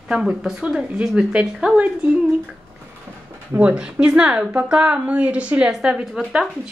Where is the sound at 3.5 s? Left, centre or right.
Centre.